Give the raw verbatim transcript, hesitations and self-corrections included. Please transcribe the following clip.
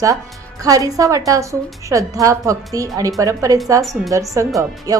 खारीचा वाटा असून श्रद्धा, भक्ती आणि परंपरेचा सुंदर संगम या.